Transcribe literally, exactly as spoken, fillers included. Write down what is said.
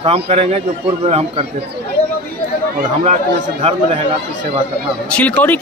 काम करेंगे जो पूर्व में हम करते थे और हमारा से धर्म रहेगा तो सेवा करना होगा। छिलकौड़ी।